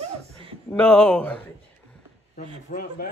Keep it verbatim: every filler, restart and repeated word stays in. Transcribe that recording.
No. From the front back.